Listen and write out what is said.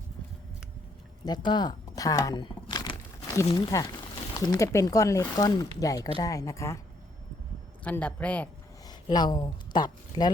แล้วก็ถ่าน หินค่ะ หินจะเป็นก้อนเล็กก้อนใหญ่ก็ได้นะคะ อันดับแรก เราตัดแล้ว